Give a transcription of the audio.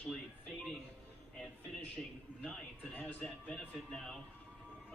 Fading and finishing ninth, and has that benefit now.